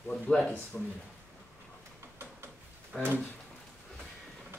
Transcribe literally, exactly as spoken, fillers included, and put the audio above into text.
What black is for me. And.